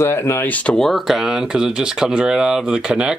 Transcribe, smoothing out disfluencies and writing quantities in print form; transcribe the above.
That nice to work on because it just comes right out of the connector.